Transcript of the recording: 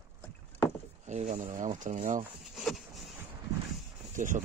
Ahí cuando lo veamos terminado. Este es otro.